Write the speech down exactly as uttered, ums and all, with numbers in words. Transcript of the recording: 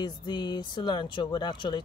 The cilantro would actually